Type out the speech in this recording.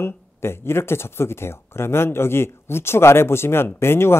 네, 이렇게 접속이 돼요. 그러면 여기 우측 아래 보시면 메뉴가